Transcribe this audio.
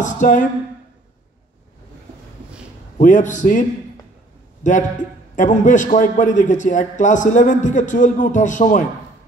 Time we have seen that, এবং বেশ কয়েকবারই দেখেছি, এক ক্লাস 11 থেকে 12-এ ওঠার সময়।